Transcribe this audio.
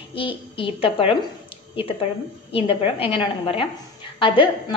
ഈ ഈത്തപ്പഴം ഈന്തപ്പഴം എങ്ങനെ വേണമെങ്കിൽ പറയാം, അത്.